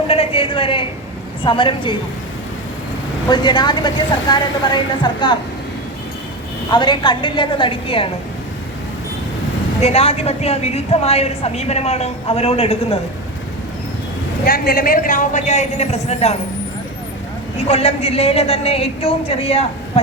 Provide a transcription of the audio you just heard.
ചെയ്തുവരെ സമരം ചെയ്തു. ഒരു ജനാധിപത്യ സർക്കാർ എന്ന് പറയുന്ന സർക്കാർ അവരെ കണ്ടില്ലെന്ന് നടിക്കുകയാണ്. ജനാധിപത്യ വിരുദ്ധമായ ഒരു സമീപനമാണ് അവരോട് എടുക്കുന്നത്. ഞാൻ നിലമേൽ ഗ്രാമപഞ്ചായത്തിന്റെ പ്രസിഡന്റാണ്. ഈ കൊല്ലം ജില്ലയിലെ തന്നെ ഏറ്റവും ചെറിയ